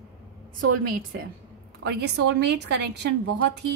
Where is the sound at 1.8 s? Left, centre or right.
Right.